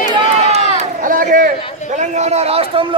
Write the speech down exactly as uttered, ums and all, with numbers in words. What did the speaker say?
అలాగే తెలంగాణ రాష్ట్రంలో.